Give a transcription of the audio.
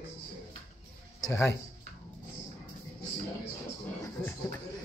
Say hi.